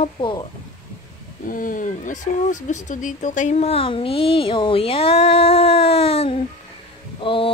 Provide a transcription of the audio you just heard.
Po. Asus, gusto dito kay Mami. Oh, yan. Oh.